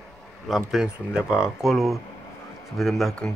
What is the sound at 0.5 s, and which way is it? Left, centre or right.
Speech, centre.